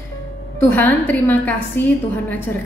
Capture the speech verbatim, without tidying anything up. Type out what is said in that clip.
Tuhan, terima kasih Tuhan ajar.